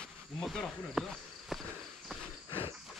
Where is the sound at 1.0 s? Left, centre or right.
Centre.